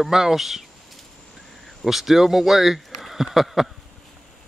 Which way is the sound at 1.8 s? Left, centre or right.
Centre.